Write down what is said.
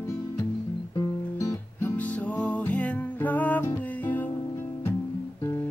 I'm so in love with you.